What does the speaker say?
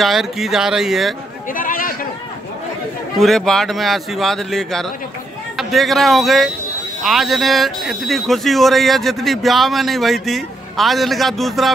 जाहिर की जा रही है पूरे वार्ड में आशीर्वाद लेकर। आप देख रहे होंगे आज इन्हें इतनी खुशी हो रही है जितनी ब्याह में नहीं हुई थी। आज इनका दूसरा।